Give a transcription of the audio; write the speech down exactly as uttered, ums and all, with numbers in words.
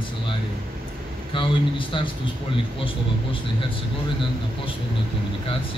Kancelarije, kao i Ministarstvu spoljnih poslova Bosne i Hercegovine na poslovnoj komunikaciji.